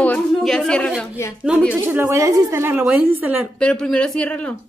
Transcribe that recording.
No, ya ciérralo, ya. No, muchachos, la voy a desinstalar, la voy a desinstalar. Pero primero ciérralo.